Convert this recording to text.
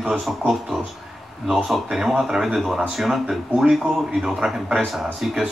De esos costos los obtenemos a través de donaciones del público y de otras empresas, así que.